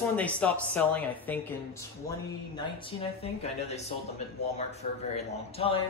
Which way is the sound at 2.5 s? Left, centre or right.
Left.